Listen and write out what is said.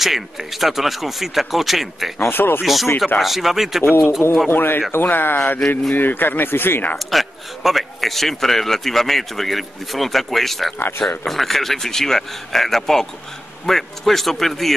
È stata una sconfitta cocente. Non solo sconfitta, passivamente per tutto un popolo italiano. Una carneficina. Vabbè, è sempre relativamente, perché di fronte a questa, certo, una carneficina da poco. Beh, questo per dire.